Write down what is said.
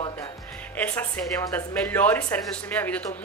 Essa série é uma das melhores séries que eu assisti na minha vida. Eu tô